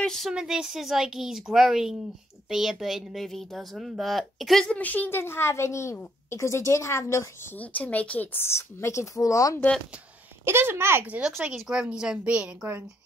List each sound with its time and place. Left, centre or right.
0.0 s speech: centre
0.3 s a woman's voice: centre
4.7 s speech: left
5.2 s a woman's voice: left
7.5 s a woman's voice: left
10.4 s a woman's voice: right
11.1 s speech: centre